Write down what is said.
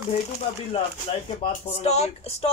भेज दूंगा अभी लाइव के बाद। स्टॉक।